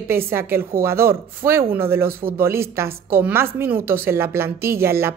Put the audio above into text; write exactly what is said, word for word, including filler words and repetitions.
Pese a que el jugador fue uno de los futbolistas con más minutos en la plantilla en la